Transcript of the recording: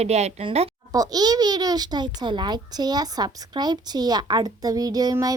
Ready ആയിട്ടുണ്ട്. അപ്പോൾ ഈ വീഡിയോ ഇഷ്ടമായിച്ചാൽ ലൈക്ക് ചെയ്യുക, സബ്സ്ക്രൈബ് ചെയ്യുക. അടുത്ത വീഡിയോയുമായി.